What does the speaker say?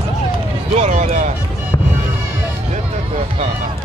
Здорово, да. Это да.